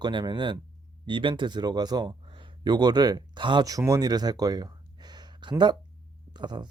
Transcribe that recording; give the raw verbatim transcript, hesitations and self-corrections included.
거냐면은 이벤트 들어가서 요거를 다 주머니를 살 거예요. 간다.